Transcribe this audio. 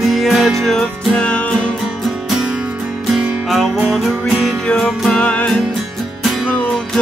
The edge of town. I wanna read your mind. No.